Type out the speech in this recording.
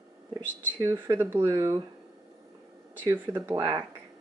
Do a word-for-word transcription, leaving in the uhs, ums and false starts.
There's two for the blue, two for the black.